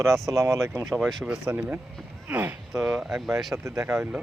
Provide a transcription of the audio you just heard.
আসসালামু আলাইকুম, সবাই শুভেচ্ছা নেবেন। তো এক ভাইয়ের সাথে দেখা হইলো।